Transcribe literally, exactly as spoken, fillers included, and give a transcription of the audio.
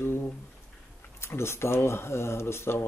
Dostal, dostal.